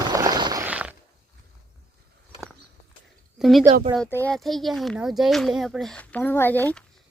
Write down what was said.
તો મિત્રો, આપણે તૈયાર થઈ ગયા છે ને હવે જઈ લઈએ આપણે ભણવા જઈ.